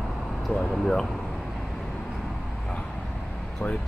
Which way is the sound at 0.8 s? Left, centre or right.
Centre.